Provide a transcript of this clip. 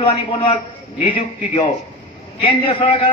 নিবনুৱাক নিযুক্তি দিয়ক। কেন্দ্ৰীয় চৰকাৰৰ।